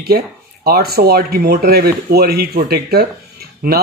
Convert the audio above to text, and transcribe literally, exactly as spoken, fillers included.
ठीक है, आठ सौ वाट की मोटर है with over heat protector.